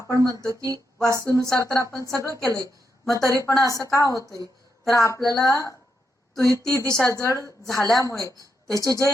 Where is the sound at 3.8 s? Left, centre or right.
Left.